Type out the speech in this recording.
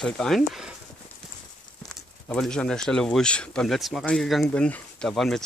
Feld ein, aber nicht an der Stelle, wo ich beim letzten Mal reingegangen bin. Da waren mir